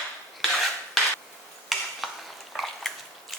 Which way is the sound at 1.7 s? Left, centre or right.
Centre.